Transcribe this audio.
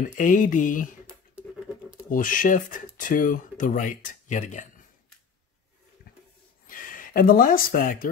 And AD will shift to the right yet again. And the last factor